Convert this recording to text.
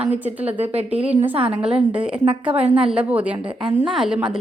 വാങ്ങിച്ചിട്ടുള്ളത്, പെട്ടിയിൽ ഇന്ന സാധനങ്ങളുണ്ട് എന്നൊക്കെ പറയുന്നത് നല്ല ബോധ്യമുണ്ട്. എന്നാലും അതിൽ.